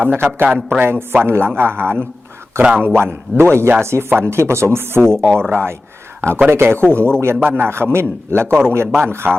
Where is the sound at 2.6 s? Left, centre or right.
Right.